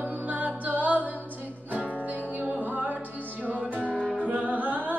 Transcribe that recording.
My darling, take nothing, your heart is your crime.